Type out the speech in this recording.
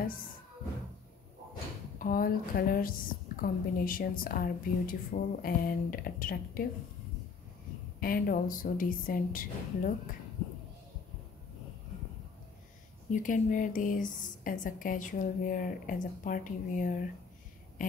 All colors combinations are beautiful and attractive and also decent look. You can wear these as a casual wear, as a party wear.